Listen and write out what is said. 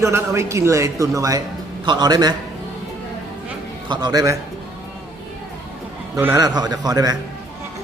โดนัทเอาไว้กินเลยตุนเอาไว้ ถอดออกได้ไหม ถอดออกได้ไหม โดนัทอะถอดออกจากคอได้ไหม